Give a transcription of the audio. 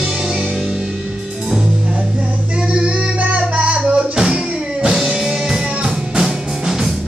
果たせぬままの Dream。